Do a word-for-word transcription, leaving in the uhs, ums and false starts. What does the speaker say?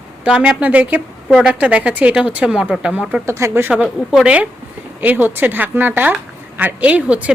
তো আমি আপনাদেরকে প্রোডাক্টটা দেখাচ্ছি। এটা হচ্ছে মোটরটা, মোটরটা থাকবে সবার উপরে, এই হচ্ছে ঢাকনাটা, আর এই হচ্ছে।